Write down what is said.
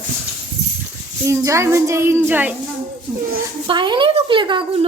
Enjoy म्हणजे enjoy. पाय नाही दुखले का?